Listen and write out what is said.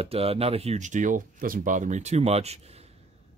But not a huge deal. Doesn't bother me too much.